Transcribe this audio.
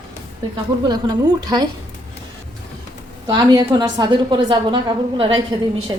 তো এই কাপড়গুলো এখন আমি উঠাই। তো আমি এখন আর ছাদের উপরে যাব না, কাপড়গুলো রাইখে দিই মিশাই।